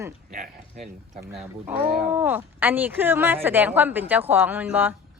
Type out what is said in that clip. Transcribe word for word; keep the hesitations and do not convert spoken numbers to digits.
น่ะเห็นทำนาบุญ โอ้ แล้ว อันนี้คือมาแสดงความเป็นเจ้าของแมันบ่